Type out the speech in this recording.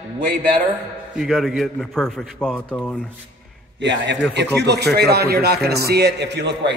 Way better. You got to get in the perfect spot though. And yeah, if you look straight on, you're not going to see it. If you look right